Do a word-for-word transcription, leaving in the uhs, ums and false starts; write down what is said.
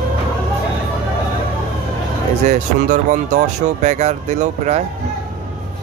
এই যে সুন্দরবন দশও ব্যাগার দিল প্রায়।